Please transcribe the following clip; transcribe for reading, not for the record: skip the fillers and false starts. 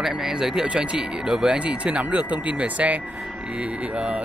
Em sẽ giới thiệu cho anh chị, đối với anh chị chưa nắm được thông tin về xe thì.